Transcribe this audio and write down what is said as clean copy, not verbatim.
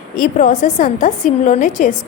ఈ ప్రాసెస్ అంతా సిమ్లోనే చేసుకో.